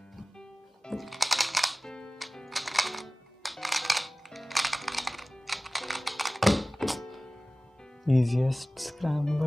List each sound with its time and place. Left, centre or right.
0.9 s music: centre
1.9 s music: left
2.1 s music: centre
8.0 s speech: centre